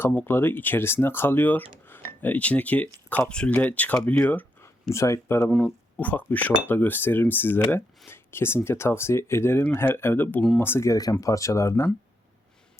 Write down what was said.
Kabukları içerisinde kalıyor. İçindeki kapsülde çıkabiliyor. Müsait bir ara bunu ufak bir shortla gösteririm sizlere. Kesinlikle tavsiye ederim. Her evde bulunması gereken parçalardan.